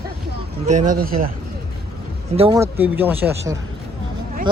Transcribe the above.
Hintayin natin sila. Hindi mo muna, bibidyo ko si Asher.